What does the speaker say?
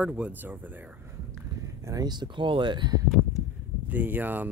Hardwoods over there. And I used to call it the